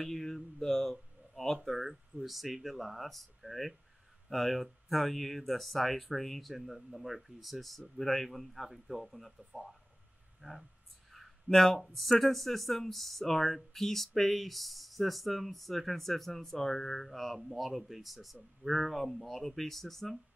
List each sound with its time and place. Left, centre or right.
0.0 s mantra: centre
1.3 s speech: centre
10.4 s speech: centre
11.1 s speech: centre